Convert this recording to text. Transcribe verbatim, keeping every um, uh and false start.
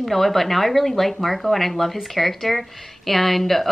Noah, but now I really like Marco and I love his character. And